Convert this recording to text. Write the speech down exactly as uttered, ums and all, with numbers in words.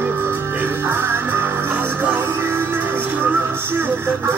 I know there's greed and there's corruption.